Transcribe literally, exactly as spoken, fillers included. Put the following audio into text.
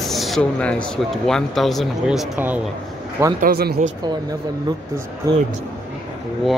So nice with one thousand horsepower. one thousand horsepower never looked this good. Wow.